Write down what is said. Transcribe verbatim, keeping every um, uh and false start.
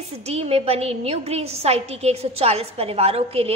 D में बनी new green society के एक सौ चालीस परिवारों के लिए।